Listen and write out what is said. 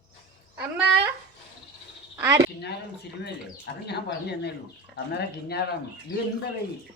അമ്മ. കിന്നാരം സിനിമയല്ലേ, അത് ഞാൻ പറഞ്ഞു തന്നേ ഉള്ളൂ. അന്നേരം കിന്നാരാന്ന്. ഇത് എന്താ?